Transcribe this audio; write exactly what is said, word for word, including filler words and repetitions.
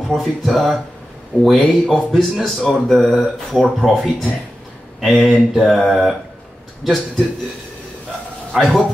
Profit uh, way of business or the for profit? And uh, just to, I hope.